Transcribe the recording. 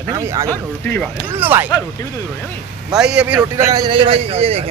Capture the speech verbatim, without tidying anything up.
हाँ, रोटी लगा लो भाई। हाँ, रोटी भी तो जरूरी है भाई। भाई अभी रोटी लगाने चलेंगे भाई, ये देखें।